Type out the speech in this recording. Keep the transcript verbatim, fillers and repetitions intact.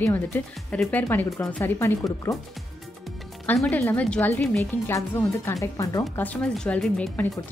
வந்துட்டு ரிப்பேர் பண்ணி கொடுக்குறோம், சரி பண்ணி கொடுக்குறோம். அது மட்டும் இல்லாமல் ஜுவல்லரி மேக்கிங் கிளாஸஸும் வந்து கண்டக்ட் பண்ணுறோம். Customers jewellery make பண்ணி கொடுத்துட்டு.